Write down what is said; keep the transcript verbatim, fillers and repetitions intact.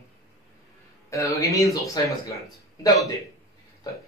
Remains of thymus gland ده قدامي. طيب.